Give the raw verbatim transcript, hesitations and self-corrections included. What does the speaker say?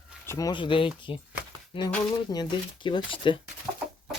Чи може деякі не голодні, а деякі, бачите,